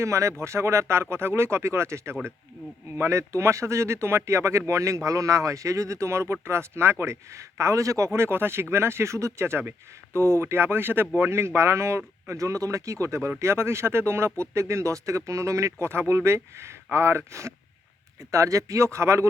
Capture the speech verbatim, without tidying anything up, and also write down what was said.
মানে ভরসা করে আর তার কথাগুলোই কপি করার চেষ্টা করে। মানে তোমার সাথে যদি তোমার টিয়া পাখির বন্ডিং ভালো না হয়, সে যদি তোমার উপর ট্রাস্ট না করে, তাহলে সে কখনোই কথা শিখবে না, সে শুধু চেঁচাবে। তো টিয়া পাখির সাথে বন্ডিং বাড়ানোর জন্য তোমরা কী করতে পারো? টিয়া পাখির সাথে তোমরা প্রত্যেক দিন দশ থেকে পনেরো মিনিট কথা বলবে, আর তার যে প্রিয় খাবারগুলো।